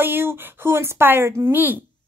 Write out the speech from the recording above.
You who inspired me.